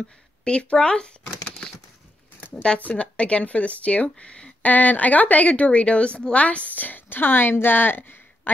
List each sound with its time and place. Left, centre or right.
0.5 s speech: centre
2.5 s speech: centre
4.7 s a woman's voice: left